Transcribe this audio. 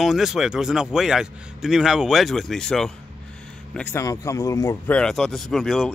Going this way, if there was enough weight, I didn't even have a wedge with me, so next time I'll come a little more prepared. I thought this was going to be a little